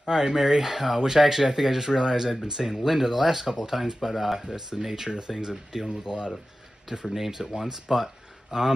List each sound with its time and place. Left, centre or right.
0.0 s speech: centre
5.3 s speech: right
7.2 s speech: centre